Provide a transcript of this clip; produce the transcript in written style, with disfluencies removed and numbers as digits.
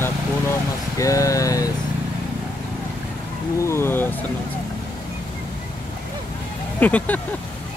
Pulomas guys. Senang.